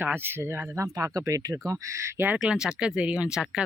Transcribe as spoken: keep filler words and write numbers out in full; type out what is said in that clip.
காய்ச்சிது. அதை தான் பார்க்க போயிட்டுருக்கோம். யாருக்கெல்லாம் சக்கை தெரியும்? சக்கை.